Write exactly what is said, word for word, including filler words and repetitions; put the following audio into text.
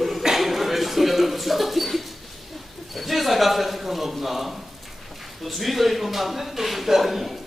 Wszystko wiatr potrzeba. A gdzie jest Agafia Tichonowna? To drzwi do jej komnaty? Do czytelni?